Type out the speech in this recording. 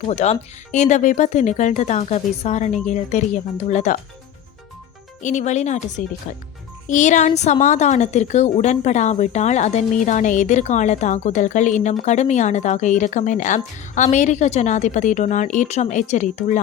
போது இந்த விபத்து நிகழ்ந்ததாக விசாரணையில் தெரிய வந்துள்ளது. இனி வெளிநாட்டு செய்திகள். ஈரான் சமாதானத்திற்கு உடன்படாவிட்டால் அதன் மீதான எதிர்கால தாக்குதல்கள் இன்னும் கடுமையானதாக இருக்கும் என அமெரிக்க ஜனாதிபதி டொனால்ட் ட்ரம்ப் எச்சரித்துள்ளார்.